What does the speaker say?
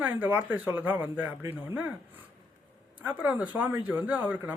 நான் இந்த வார்த்தை சொல்ல தான் வந்தேன் அப்படின்னு ஒன்று. அப்புறம் அந்த சுவாமிஜி வந்து அவருக்கு.